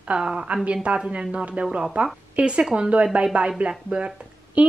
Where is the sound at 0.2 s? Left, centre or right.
Right.